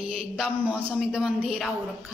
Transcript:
एकदम मौसम एकदम अंधेरा हो रखा।